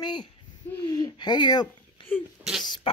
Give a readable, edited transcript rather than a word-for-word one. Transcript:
Me? Help.